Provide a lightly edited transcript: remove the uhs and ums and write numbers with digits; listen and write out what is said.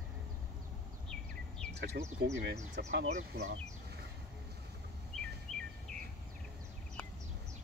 잘 쳐놓고 보기네. 진짜 판 어렵구나.